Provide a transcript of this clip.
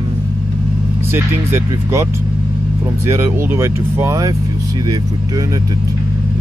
Settings that we've got from 0 all the way to 5. You'll see there if we turn it, it